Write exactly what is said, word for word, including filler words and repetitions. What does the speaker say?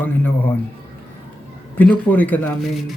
Panginoon. Pinupuri ka namin.